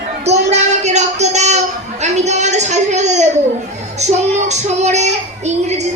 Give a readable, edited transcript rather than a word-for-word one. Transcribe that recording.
তোমরা আমাকে রক্ত দাও, আমি তোমাদের স্বাধীনতা দেব। সম্মুখ সমরে ইংরেজি।